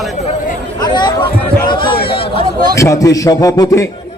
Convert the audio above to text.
সাথী সভাপতি।